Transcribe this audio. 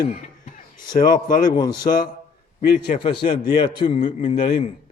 Sevapları konsa, bir kefesine diğer tüm müminlerin.